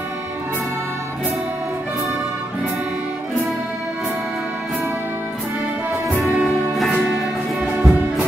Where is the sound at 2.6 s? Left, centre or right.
Centre.